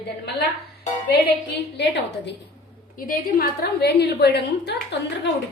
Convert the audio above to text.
మళ్ళీ వేడెక్కి లేట్ అవుతుంది. ఇదైతే మాత్రం వేడి నీళ్ళు పోయడంతో తొందరగా.